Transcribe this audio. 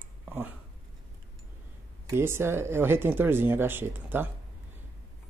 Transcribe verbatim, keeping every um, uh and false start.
Ó. Esse é, é o retentorzinho, a gaxeta, tá?